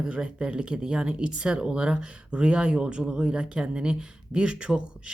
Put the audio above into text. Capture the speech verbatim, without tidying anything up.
Bir rehberlik ediyor. Yani içsel olarak rüya yolculuğuyla kendini birçok.